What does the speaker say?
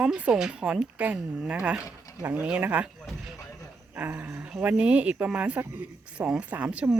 อมส่งขอนแก่นนะคะ หลังนี้นะคะ วันนี้อีกประมาณสัก2-3 ชั่วโมง